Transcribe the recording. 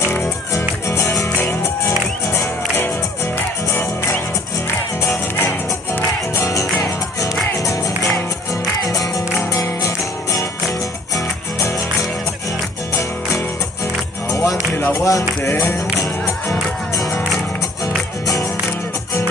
Aguante el aguante, ¿eh?